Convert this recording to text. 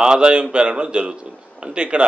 ఆదాయం పెరగడం జరుగుతుంది. అంటే ఇక్కడ